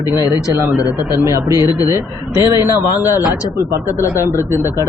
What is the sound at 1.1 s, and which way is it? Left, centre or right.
Speech, right.